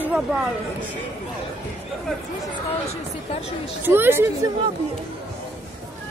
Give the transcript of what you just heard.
2 бали. Чуєш, сказали, 61-ї, Чуєш, він це б'є?